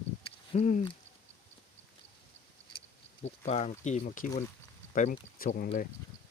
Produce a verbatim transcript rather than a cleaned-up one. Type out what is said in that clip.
อืม บุกป่าเมื่อกี้เมื่อกี้มันเต็มส่งเลย